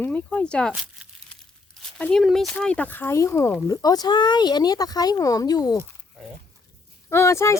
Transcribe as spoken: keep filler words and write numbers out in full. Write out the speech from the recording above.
ไม่ค่อยจะ อันนี้มันไม่ใช่ตะไคร้หอมหรือโอ้ใช่ อันนี้ตะไคร้หอมอยู่ เออใช่